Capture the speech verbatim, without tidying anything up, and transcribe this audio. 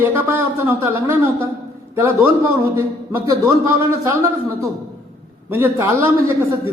एका पायावरचा नव्हता, लंगडा नव्हता, त्याला दोन पाऊल होते. मग ते दोन पावलानं चालणारच ना तो. म्हणजे चालला म्हणजे कसं?